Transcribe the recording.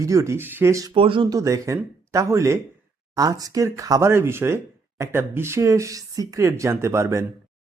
ভিডিওটি শেষ পর্যন্ত দেখেন তাহলে আজকের খাবারের বিষয়ে একটা বিশেষ সিক্রেট জানতে পারবেন।